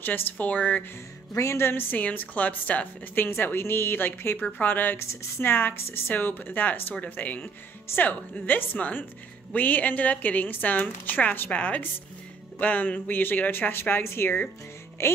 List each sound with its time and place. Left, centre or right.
0.0 s a woman's voice: left
1.3 s a woman's voice: left
2.0 s a woman's voice: left
3.2 s a woman's voice: left